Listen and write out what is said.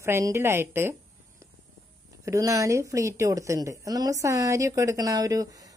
ഫ്രണ്ടിലായിട്ട് ഒരു 4 ഫ്ലീറ്റ് കൊടുത്തിട്ടുണ്ട്. അത് നമ്മൾ സാരിയൊക്കെ എടുക്കണ ആ ഒരു